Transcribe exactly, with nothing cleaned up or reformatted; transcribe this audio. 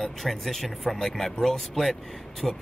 Transition from like my bro split to a